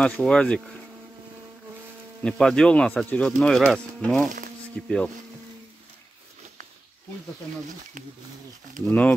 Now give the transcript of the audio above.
Наш УАЗик не подвел нас очередной раз, но вскипел. Но,